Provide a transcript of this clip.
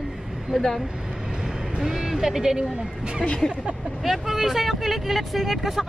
Madam. Ate Jenny muna. Kaya pawisan yung kilik-kilit singit ko sa